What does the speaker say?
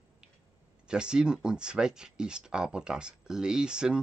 Der Sinn und Zweck ist aber das Lesen.